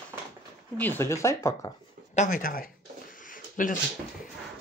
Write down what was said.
Иди, залезай пока. Давай, давай. Залезай.